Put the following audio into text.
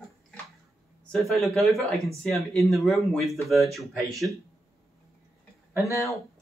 So if I look over, I can see I'm in the room with the virtual patient. And now